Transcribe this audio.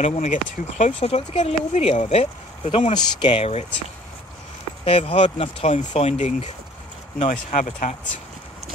I don't want to get too close. I'd like to get a little video of it, but I don't want to scare it. They have a hard enough time finding nice habitat.